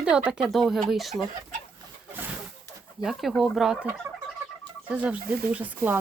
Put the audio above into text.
Відео таке довге вийшло. Як його обрати? Це завжди дуже складно.